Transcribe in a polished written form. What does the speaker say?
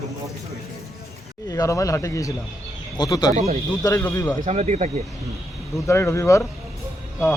11 mile হাটে গিয়েছিলাম। কত তারিখ? 2 তারিখ রবিবার। সামনের দিকে তাকিয়ে। 2 তারিখ রবিবার।